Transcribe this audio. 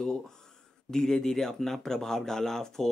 जो धीरे धीरे अपना प्रभाव डाला।